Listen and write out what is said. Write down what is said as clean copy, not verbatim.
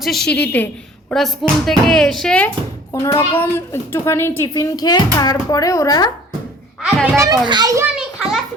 হচ্ছে সিঁড়িতে ওরা স্কুল থেকে এসে কোনো রকম একটুখানি টিফিন খেয়ে তারপরে ওরা খেলা করে। খাইও নি।